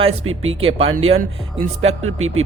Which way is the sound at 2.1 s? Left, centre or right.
Right.